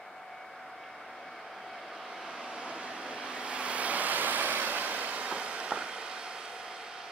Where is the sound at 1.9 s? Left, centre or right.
Centre.